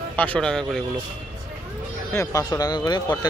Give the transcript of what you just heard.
500 টাকা করে এগুলো। হ্যাঁ, 500 টাকা করে প্রত্যেক।